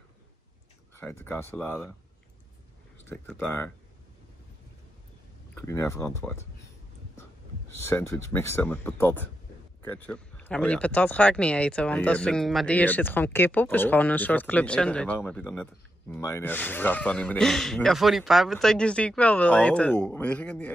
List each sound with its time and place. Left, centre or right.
0.9 s speech: centre
3.1 s speech: centre
5.5 s speech: centre
7.8 s speech: centre